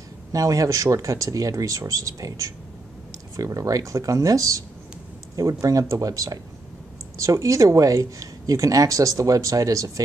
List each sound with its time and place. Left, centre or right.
0.3 s speech: right